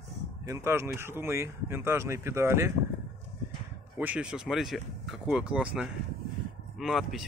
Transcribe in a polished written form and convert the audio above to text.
Винтажные шатуны, винтажные педали. Очень все, смотрите, какая классная надпись.